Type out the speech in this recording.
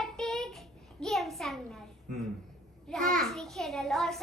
एक गेम सांगणार. रात्री खेळायला.